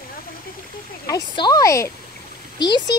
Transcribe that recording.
I saw it. Do you see